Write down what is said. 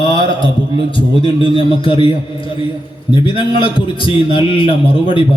ഖബറിലും ചോദ്യമുണ്ടെന്ന് നമുക്കറിയാം. നബിതങ്ങളെ കുറിച്ച് നല്ല മറുപടി.